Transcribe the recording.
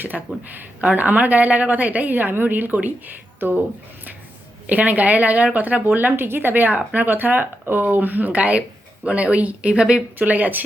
থাকুন। কারণ আমার গায়ে লাগার কথা এটাই যে আমিও রিল করি, তো এখানে গায়ে লাগার কথাটা বললাম ঠিকই, তবে আপনার কথা ও গায়ে মানে ওই এইভাবেই চলে গেছে।